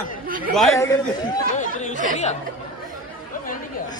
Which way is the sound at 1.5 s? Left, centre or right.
Left.